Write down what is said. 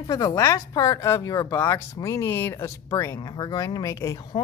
For the last part of your box, we need a spring. We're going to make a